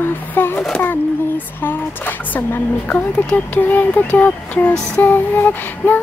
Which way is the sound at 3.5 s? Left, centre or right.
Left.